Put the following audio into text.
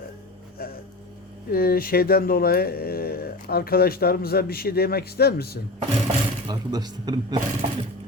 Şeyden dolayı arkadaşlarımıza bir şey demek ister misin? Arkadaşlarım.